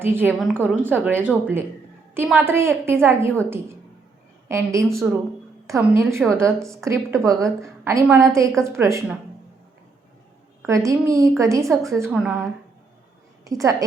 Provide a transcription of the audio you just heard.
जेवण करून सगळे झोपले. ती मात्र एकटी जागी होती. एडिटिंग सुरू, थंबनेल शोधत, स्क्रिप्ट बघत आणि मनात एकच प्रश्न, कधी मी कधी सक्सेस होणार? तिचा.